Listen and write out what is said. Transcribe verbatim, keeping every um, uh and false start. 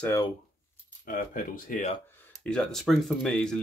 L uh, pedals here is that the spring for me is a